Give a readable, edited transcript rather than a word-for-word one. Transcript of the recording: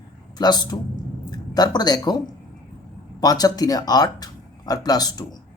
Plus 2। তারপরে দেখো 5 আর 3-এ 8 আর plus 2।